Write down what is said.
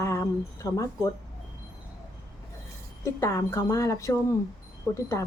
าม เข้ามากดติดตาม เข้ามารับชม กดติดตาม